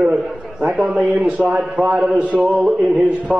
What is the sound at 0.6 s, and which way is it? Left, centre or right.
A man's voice, right.